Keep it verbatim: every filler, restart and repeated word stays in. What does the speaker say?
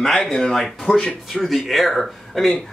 Magnet and I push it through the air. I mean,